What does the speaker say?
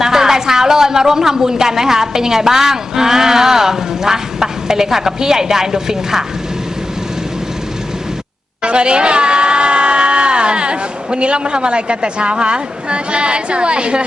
ตื่นแต่เช้าเลยมาร่วมทำบุญกันนะคะ เป็นยังไงบ้าง ไปเลยค่ะกับพี่ใหญ่ดาเอ็นโดรฟินค่ะ สวัสดีค่ะ วันนี้เรามาทำอะไรกันแต่เช้าคะ มาช่วย